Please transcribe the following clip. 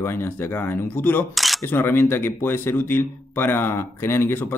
Binance de acá en un futuro. Es una herramienta que puede ser útil para generar ingresos.